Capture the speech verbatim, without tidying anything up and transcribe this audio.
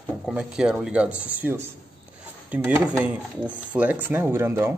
Como é que eram ligados esses fios? Primeiro vem o flex, né, o grandão.